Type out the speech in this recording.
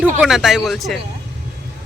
ঢুকো না তাই বলছে।